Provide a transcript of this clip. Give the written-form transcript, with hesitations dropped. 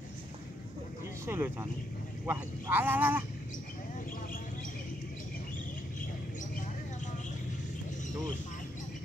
Bisa lho jane. Wah, alah alah. Terus.